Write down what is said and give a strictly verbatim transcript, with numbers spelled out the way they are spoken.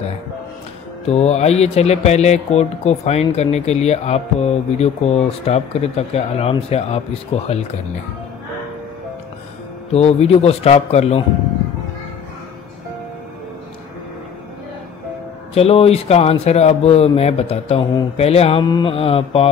है। तो आइए चले, पहले कोड को फाइंड करने के लिए आप वीडियो को स्टॉप करें ताकि आराम से आप इसको हल कर लें। तो वीडियो को स्टॉप कर लो। चलो इसका आंसर अब मैं बताता हूँ। पहले हम।